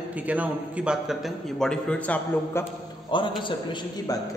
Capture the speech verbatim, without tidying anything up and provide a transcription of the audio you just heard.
ठीक है ना, उनकी बात करते हैं। ये बॉडी फ्लूइड्स आप लोगों का। और अगर सर्कुलेशन की बात करें।